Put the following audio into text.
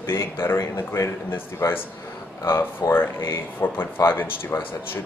Big battery integrated in this device. For a 4.5-inch device, that should